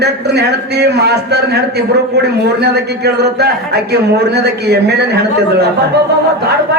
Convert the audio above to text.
ಕಂಡಕ್ಟರ್ನ ಹೆಂಡತಿ, ಮಾಸ್ತರ್ನ ಹೆಂಡತಿ ಇಬ್ರು ಕೂಡಿ ಮೂರನೇದಕ್ಕೆ ಕೇಳಿದ್ರತ್ತ. ಆಕಿ ಮೂರನೇದಕ್ಕೆ MLA ಹೆಂಡತಿ ಇದ್ರತ್ತ. ದೊಡ್ಡ.